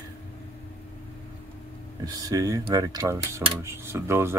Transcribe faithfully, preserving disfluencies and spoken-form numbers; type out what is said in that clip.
You see, very clever solution. So those